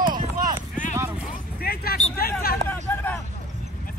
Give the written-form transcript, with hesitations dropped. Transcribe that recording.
Tackle, tackle.